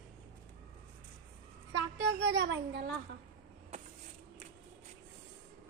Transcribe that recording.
শক্ত করে বাইন্দা।